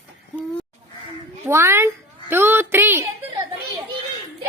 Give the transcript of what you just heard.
1 2 3.